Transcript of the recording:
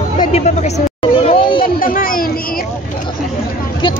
Pwede ba makisuot? Oo, ang ganda nga eh, liit. Cute.